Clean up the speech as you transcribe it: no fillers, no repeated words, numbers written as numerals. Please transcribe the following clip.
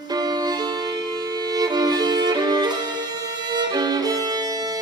(no speech)